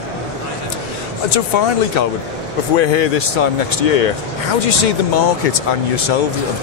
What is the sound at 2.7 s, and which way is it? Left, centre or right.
Speech, left.